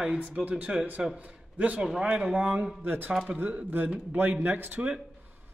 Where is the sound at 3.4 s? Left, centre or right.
Right.